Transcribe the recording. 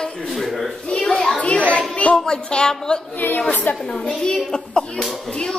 Do you like me? Oh, my tablet. Yeah, you were stepping on it. Do you